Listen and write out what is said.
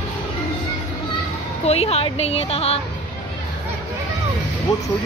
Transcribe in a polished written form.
कोई हार्ड नहीं है तहा। वो छोटी।